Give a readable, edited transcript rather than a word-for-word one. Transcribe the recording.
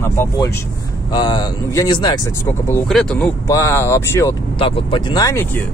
Побольше. Ну, я не знаю, кстати, сколько было у Креты, ну, вообще вот так вот по динамике.